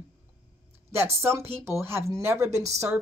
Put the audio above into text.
That some people have never been served.